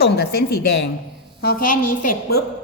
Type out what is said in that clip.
ตรงกับเส้นสีแดง พอแค่นี้เสร็จปุ๊บ